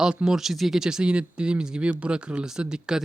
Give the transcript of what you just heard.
Alt mor çizgiye geçerse yine dediğimiz gibi bura kırılırsa dikkat.